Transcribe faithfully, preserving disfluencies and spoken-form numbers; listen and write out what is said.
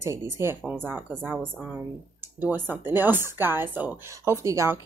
Take these headphones out because I was um doing something else, guys. So hopefully y'all can.